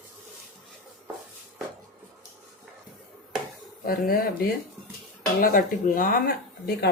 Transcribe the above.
பாருங்கள், அப்படியே நல்லா கட்டி இல்லாமல் அப்படியே.